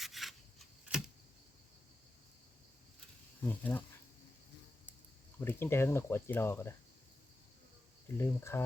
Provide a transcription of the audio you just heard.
นี่พี่น้อง บ่ได้กินแต่เฮิงแล้ว ขั่วจิหล่อก็ได้ จนลืมค